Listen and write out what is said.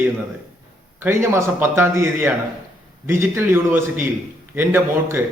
ചെയ്യുന്നത്. കഴിഞ്ഞ മാസം 10-ാം തീയതിയാണ് ഡിജിറ്റൽ യൂണിവേഴ്സിറ്റിയിൽ എന്റെ മോൾക്ക്.